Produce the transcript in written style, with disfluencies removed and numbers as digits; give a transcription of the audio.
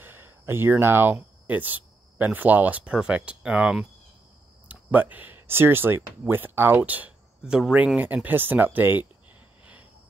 A year now, it's been flawless, perfect. But seriously, without the ring and piston update,